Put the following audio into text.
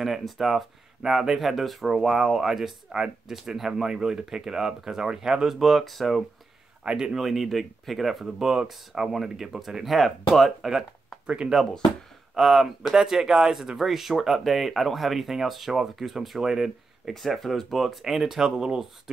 In it and stuff. Now, they've had those for a while. I just didn't have money really to pick it up because I already have those books, so I didn't really need to pick it up for the books. I wanted to get books I didn't have, but I got freaking doubles. But that's it, guys. It's a very short update. I don't have anything else to show off with Goosebumps related except for those books and to tell the little